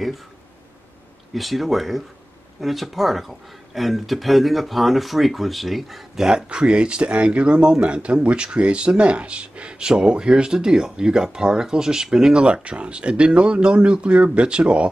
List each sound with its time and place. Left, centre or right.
1.3 s speech: centre
6.2 s speech: centre